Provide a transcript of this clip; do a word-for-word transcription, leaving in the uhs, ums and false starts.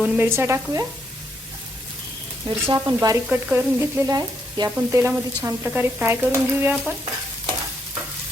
दोन मिरच्या टाकूया. मिरच्या आपण बारीक कट करून घेतलेल्या आहेत. या आपण तेलामध्ये छान प्रकारे फ्राय करून घेऊया आपण.